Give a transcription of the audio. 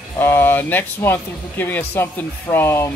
Next month, they're giving us something from